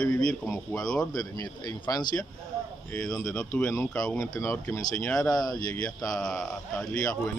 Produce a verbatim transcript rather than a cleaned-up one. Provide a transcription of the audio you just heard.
Vivir como jugador desde mi infancia, eh, donde no tuve nunca un entrenador que me enseñara, llegué hasta, hasta Liga Juvenil.